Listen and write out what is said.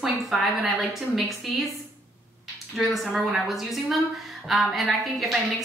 0.5, and I like to mix these during the summer when I was using them. And I think if I mix